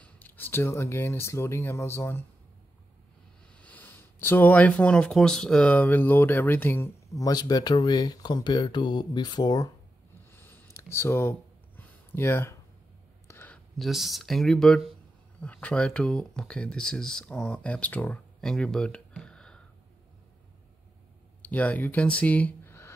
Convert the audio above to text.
Still again it's loading Amazon. So iPhone of course will load everything much better way compared to before. So yeah, just Angry Bird, try to, okay, this is App Store, Angry Bird. Yeah, you can see.